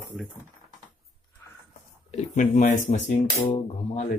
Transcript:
एक मिनट मैं इस मशीन को घुमा लेता।